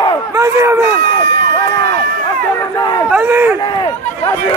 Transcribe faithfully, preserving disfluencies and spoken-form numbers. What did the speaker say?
Vas-y, Ahmed. Voilà, encore Ahmed. Vas-y. Vas-y.